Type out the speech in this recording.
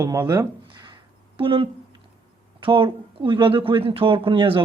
Olmalı. Bunun uyguladığı kuvvetin torkunu yazalım.